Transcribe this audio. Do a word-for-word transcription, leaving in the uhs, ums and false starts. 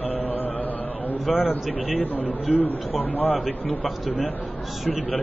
On va l'intégrer dans les deux ou trois mois avec nos partenaires sur Ibralek.